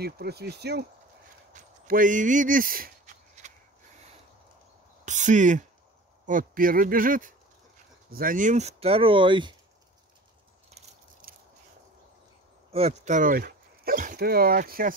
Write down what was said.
Просвистел. Появились псы. Вот первый бежит, за ним второй. Вот второй. Так, сейчас.